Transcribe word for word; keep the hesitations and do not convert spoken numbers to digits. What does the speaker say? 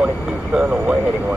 twenty-two, turn right heading one.